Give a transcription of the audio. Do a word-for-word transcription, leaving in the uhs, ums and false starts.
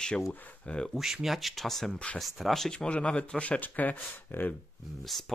Się uśmiać, czasem przestraszyć może nawet troszeczkę.